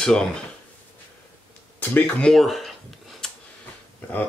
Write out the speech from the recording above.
To make more,